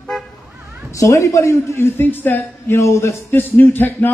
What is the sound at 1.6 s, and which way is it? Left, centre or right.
A man's voice, left.